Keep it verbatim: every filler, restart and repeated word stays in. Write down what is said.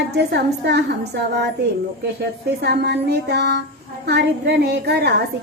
రాజ్య సంస్థ హంసవాతి ముఖ్య శక్తి సమన్విత హరిద్రనేక రాశి.